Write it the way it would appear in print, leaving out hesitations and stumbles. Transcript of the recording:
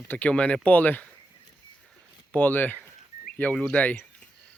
Таке у мене поле. Поле я у людей.